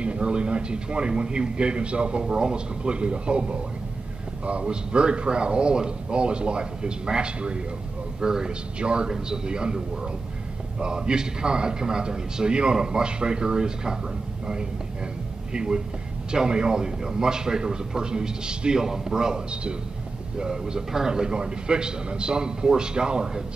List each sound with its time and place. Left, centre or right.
0.0 s a man's voice: right
8.7 s a man's voice: right
10.8 s a man's voice: right